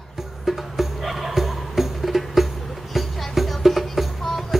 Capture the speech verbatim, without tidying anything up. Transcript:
So with each exhale, see if you can hollow it.